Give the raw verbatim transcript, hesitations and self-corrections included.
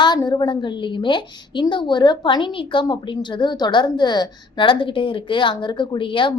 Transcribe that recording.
நிறுவனங்கள்லையுமே இந்த ஒரு பணி நீக்கம் அப்படின்றது தொடர்ந்து நடந்துகிட்டே இருக்கு. அங்க இருக்கக்கூடிய.